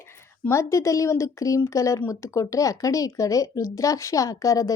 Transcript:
ಮಧ್ಯದಲ್ಲಿ ಒಂದು cream colour ಮುತ್ತು ಕೊಟ್ಟರೆ ಆ ಕಡೆ ಈ ಕಡೆ ರುದ್ರಾಕ್ಷಿ ಆಕಾರದಲ್ಲಿ.